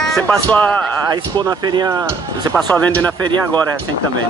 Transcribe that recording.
Você passou a expor na feirinha, você passou a vender na feirinha agora, recente também,